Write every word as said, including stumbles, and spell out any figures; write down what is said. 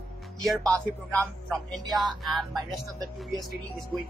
year pathway program from India, and my rest of the two year study is going.